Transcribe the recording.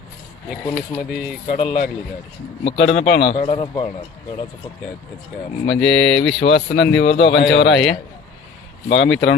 19 मध्ये कडाला लागली गाडी. मग कडनं पळणार? कडानं पळणार, कडाचं पक्के आहे, त्याचं काय. म्हणजे विश्वास नंदीवर दोघांच्यावर आहे. बघा मित्रांनो.